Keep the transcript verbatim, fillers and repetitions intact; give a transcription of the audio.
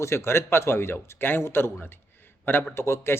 છે, ઘરે જ પાછું આવી જવું છે, ક્યાંય ઉતરવું નથી, બરાબર? તો કોઈ કહે.